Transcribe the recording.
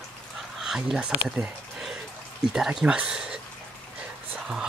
入らさせていただきます。さあ。